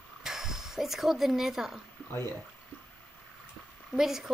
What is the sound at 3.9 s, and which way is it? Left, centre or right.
Speech, centre.